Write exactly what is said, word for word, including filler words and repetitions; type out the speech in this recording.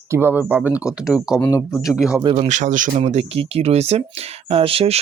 কীভাবে পাবেন, কতটুকু কমন উপযোগী হবে এবং সাজেশনের মধ্যে কি কি রয়েছে সেই।